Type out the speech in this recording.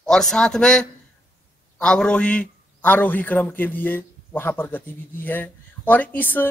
और साथ में अवरोही आरोही क्रम के लिए वहां पर गतिविधि है। और इस